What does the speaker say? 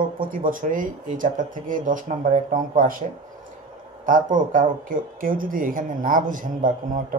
প্রতি বছরেই এই চ্যাপ্টার থেকে 10 নম্বরে একটা অঙ্ক আসে। তারপর কেউ যদি এখানে না বুঝেন বা কোনো একটা